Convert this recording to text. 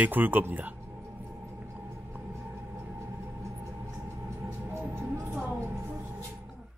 구울 겁니다.